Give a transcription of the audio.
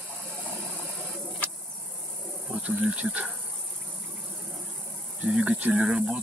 Вот он летит. Двигатель работает.